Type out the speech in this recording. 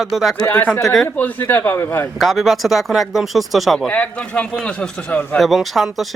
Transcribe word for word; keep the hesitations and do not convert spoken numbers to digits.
দুধ এখন এখান থেকে পঁচিশ লিটার পাবে ভাই। গাভী বাচ্চা তো এখন একদম সুস্থ সবল, একদম সম্পূর্ণ সুস্থ সবল ভাই এবং শান্ত।